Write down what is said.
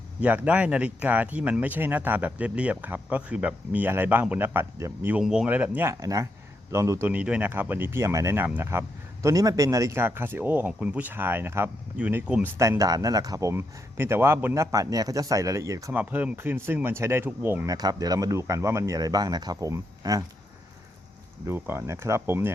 อยากได้นาฬิกาที่มันไม่ใช่หน้าตาแบบเรียบๆครับ ก็คือแบบมีอะไรบ้างบนหน้าปัดมีวงๆอะไรแบบเนี้ยนะ ลองดูตัวนี้ด้วยนะครับ วันนี้พี่เอามาแนะนำนะครับ ตัวนี้มันเป็นนาฬิกาคาซิโอของคุณผู้ชายนะครับ อยู่ในกลุ่ม standard นั่นแหละครับผม เพียงแต่ว่าบนหน้าปัดเนี่ยเขาจะใส่รายละเอียดเข้ามาเพิ่มขึ้น ซึ่งมันใช้ได้ทุกวงนะครับ เดี๋ยวเรามาดูกันว่ามันมีอะไรบ้างนะครับผมอ่ะ ดูก่อนนะครับผมเนี่ย